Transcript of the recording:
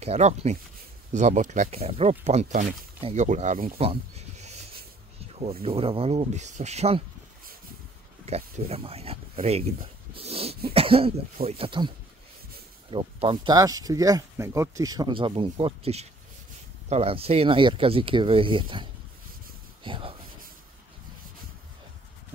Kell rakni, zabot le kell roppantani, még jól állunk, van. Egy hordóra való biztosan. Kettőre majdnem, régiből. De folytatom roppantást, ugye, meg ott is van zabunk, ott is. Talán széna érkezik jövő héten. Jó.